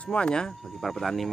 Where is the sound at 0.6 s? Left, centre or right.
Centre.